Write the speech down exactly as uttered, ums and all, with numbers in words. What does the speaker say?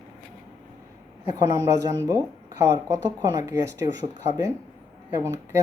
এখন আমরা জানব খাওয়ার কতক্ষণ আগে গ্যাস্ট্রিক ওষুধ খাবেন এবং।